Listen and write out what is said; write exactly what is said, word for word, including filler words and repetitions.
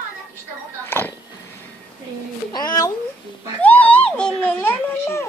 İşte burada.